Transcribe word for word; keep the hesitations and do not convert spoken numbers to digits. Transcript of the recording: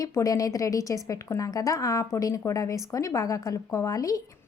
పొడి అనేది రెడీ చేసి పెట్టుకున్నాం కదా, ఆ పొడిని కూడా వేసుకొని బాగా కలుపుకోవాలి.